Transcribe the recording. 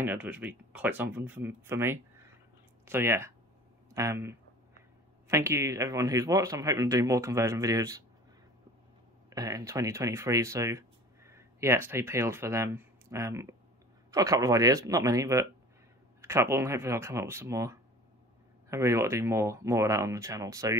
Which would be quite something for me. So yeah, thank you everyone who's watched. I'm hoping to do more conversion videos in 2023, so yeah, stay peeled for them. Got a couple of ideas, not many, but a couple, and hopefully I'll come up with some more. I really want to do more of that on the channel. So.